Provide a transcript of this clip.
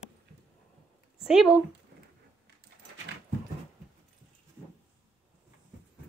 Sable.